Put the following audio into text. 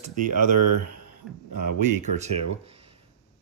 The other week or two,